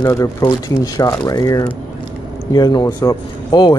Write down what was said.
Another protein shot right here. You guys know what's up. Oh,